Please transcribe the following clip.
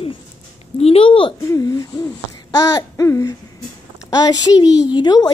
You know what? Sheeby, you know what?